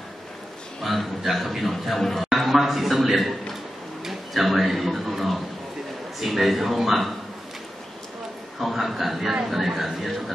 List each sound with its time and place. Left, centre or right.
0.8 s a man's voice: centre
2.2 s a sound: centre
6.2 s a man's voice: centre
8.5 s a man's voice: centre
10.0 s a man's voice: centre